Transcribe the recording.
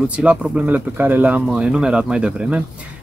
La problemele pe care le-am enumerat mai devreme.